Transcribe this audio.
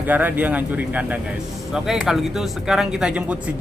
Gara dia ngancurin kandang guys. Oke, kalau gitu sekarang kita jemput si